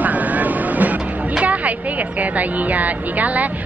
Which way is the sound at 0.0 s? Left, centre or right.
Right.